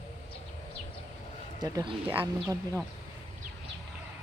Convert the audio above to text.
เดี๋ยวไปอ่านมันก่อนพี่น้อง